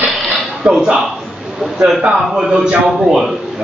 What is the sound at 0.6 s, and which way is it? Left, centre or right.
Speech, centre.